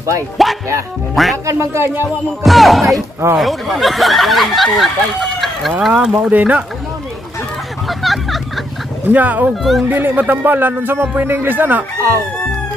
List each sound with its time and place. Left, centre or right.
0.4 s speech: centre
1.4 s speech: right
2.4 s speech: centre
6.2 s speech: right
8.0 s vehicle: centre
9.0 s speech: right
9.5 s speech: centre
9.8 s speech: right